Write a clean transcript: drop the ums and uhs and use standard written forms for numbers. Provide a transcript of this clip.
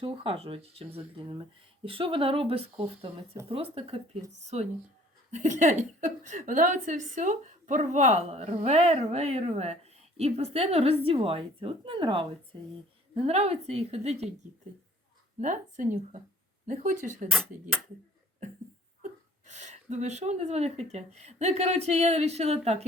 Ухажувати, чим за длинними. І що вона робить з кофтами? Це просто капець, Соня. Глянь, вона оце все порвала, рве, рве і рве. І постійно роздівається. От не нравится їй. Не нравится їй ходити одіти. Да, Сонюха? Не хочеш ходити одіти? Думаю, що вони з мене хочуть? Ну і коротше, я вирішила так.